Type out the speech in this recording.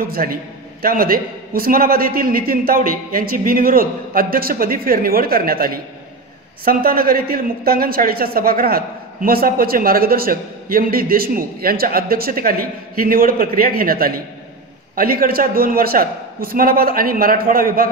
झाली. त्यामध्ये उस्मानाबाद येथील नितीन तावडे यांची बिनविरोध अध्यक्षपदी फेरनिवड करण्यात आली. समतानगर येथील मुक्तांगण शाळेच्या सभागृहात मसापचे मार्गदर्शक MD Deshmukh यांच्या अध्यक्षतेखाली ही निवड प्रक्रिया घेण्यात आली. अलीकडच्या 2 वर्षात उस्मानाबाद आणि मराठवाडा विभागात.